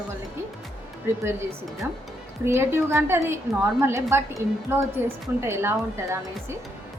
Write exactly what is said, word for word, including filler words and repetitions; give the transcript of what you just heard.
వాళ్ళకి ప్రిపేర్ చేసిద్దాం. క్రియేటివ్గా అంటే అది నార్మలే, బట్ ఇంట్లో చేసుకుంటే ఎలా ఉంటుంది అనేసి.